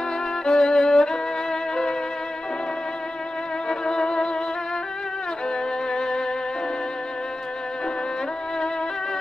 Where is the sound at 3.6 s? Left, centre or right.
Centre.